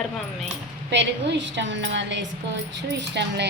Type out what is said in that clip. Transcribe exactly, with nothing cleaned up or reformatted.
Mummy. పెరుగు ఇష్టం ఉన్న వాళ్ళు వేసుకోవచ్చు, ఇష్టం.